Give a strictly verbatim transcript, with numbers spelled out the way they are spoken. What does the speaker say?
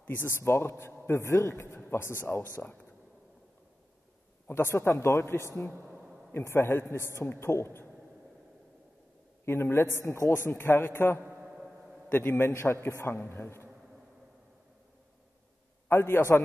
Dieses Wort bewirkt, was es aussagt. Und das wird am deutlichsten im Verhältnis zum Tod, jenem letzten großen Kerker, der die Menschheit gefangen hält. All die